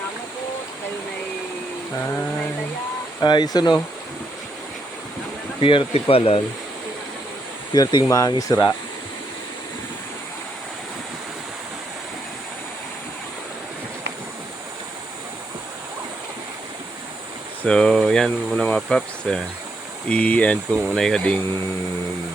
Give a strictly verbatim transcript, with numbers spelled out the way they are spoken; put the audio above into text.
Ay, ay, iso no. Pierte pala. Pierting mangisra. So, yan muna mga paps. Eh. I-end ko muna yung hading.